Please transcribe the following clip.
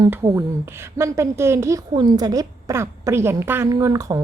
ทุน มันเป็นเกณฑ์ที่คุณจะได้ปรับเปลี่ยนการเงินของ